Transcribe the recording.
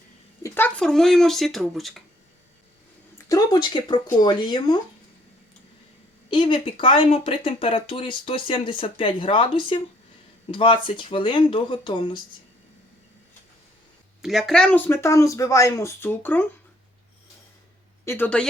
І так формуємо всі трубочки. Трубочки проколюємо і випікаємо при температурі 175 градусів 20 хвилин до готовності. Для крему сметану збиваємо з цукром і додаємо.